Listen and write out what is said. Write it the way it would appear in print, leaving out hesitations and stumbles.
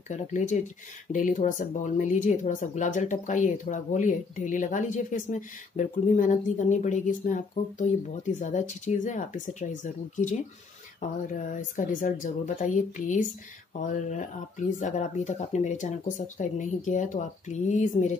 रख लीजिए, डेली थोड़ा सा बाउल में लीजिए, थोड़ा सा गुलाब जल टपकाइए, थोड़ा घोलिए, डेली लगा लीजिए फेस में, बिल्कुल भी मेहनत नहीं करनी पड़ेगी इसमें आपको। तो ये बहुत ही ज़्यादा अच्छी चीज़ है, आप इसे ट्राई ज़रूर कीजिए और इसका रिज़ल्ट ज़रूर बताइए प्लीज़। और आप प्लीज़ अगर अभी तक आपने मेरे चैनल को सब्सक्राइब नहीं किया है तो आप प्लीज़ मेरे